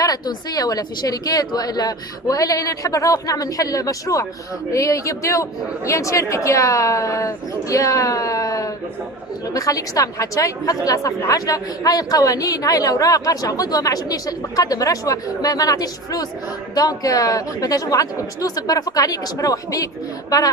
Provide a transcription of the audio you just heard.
التونسية ولا في شركات والا أنا نحب نروح نعمل نحل مشروع، يبداو يا نشاركك يا ما يخليكش تعمل حتى شيء، حط العصا في العجلة، هاي القوانين هاي الأوراق، ارجع غدوه، ما عجبنيش نقدم رشوة، ما نعطيش فلوس، donc ما تنجموا عندكم باش توصل برا، فك عليك اش مروح بيك برا.